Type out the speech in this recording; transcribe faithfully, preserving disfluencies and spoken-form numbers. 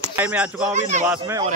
मैं आ चुका हूँ अभी निवास में और।